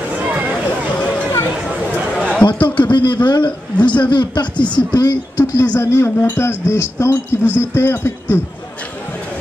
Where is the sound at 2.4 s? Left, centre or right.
Left.